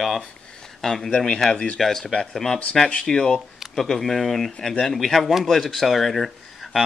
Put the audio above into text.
Off. And then we have these guys to back them up. Snatch Steal, Book of Moon, and then we have one Blaze Accelerator.